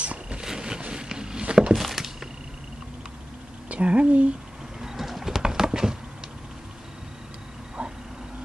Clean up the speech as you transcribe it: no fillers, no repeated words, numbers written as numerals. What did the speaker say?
Charlie. What?